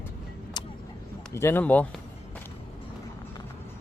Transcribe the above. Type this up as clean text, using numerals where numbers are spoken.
이제는 뭐.